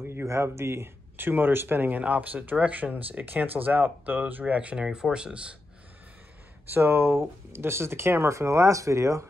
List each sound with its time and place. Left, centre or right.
0.0 s speech: right; by 5.6 s centre
6.7 s speech: right